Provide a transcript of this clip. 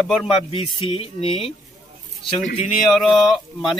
Debbarma VC ni chwng tini oro.